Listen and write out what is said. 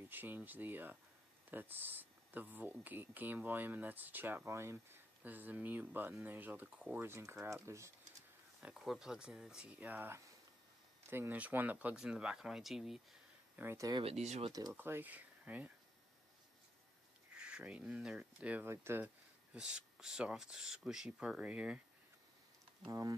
You change the that's the game volume and that's the chat volume. This is the mute button. There's all the cords and crap. There's that cord plugs in the thing. There's one that plugs in the back of my TV right there. But these are what they look like, right? Straighten. They have like the soft, squishy part right here.